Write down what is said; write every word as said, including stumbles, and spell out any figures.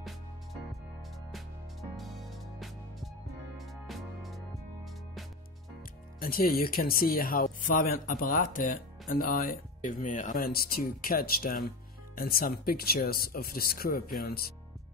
And here you can see how Fabian Abrate and I give me a moment to catch them and some pictures of the scorpions.